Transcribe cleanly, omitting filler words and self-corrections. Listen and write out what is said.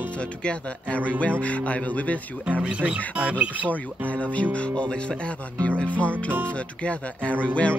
Closer together, everywhere. I will be with you, everything I will do for you. I love you, always, forever, near and far, closer together, everywhere.